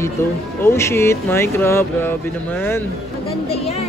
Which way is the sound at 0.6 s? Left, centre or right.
Centre.